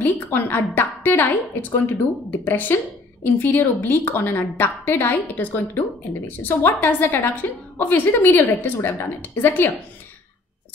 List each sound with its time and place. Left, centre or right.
0.0 s a woman's voice: left